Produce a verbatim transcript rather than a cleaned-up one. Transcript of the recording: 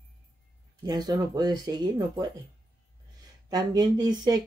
Ya eso no puede seguir, no puede. También dice.